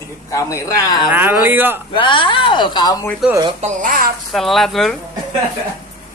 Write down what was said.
Kamera. Lali kok. Nah, kamu itu telat. Telat, Lur.